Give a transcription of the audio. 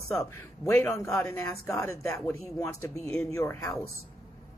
Up. Wait on God and ask God if that what he wants to be in your house.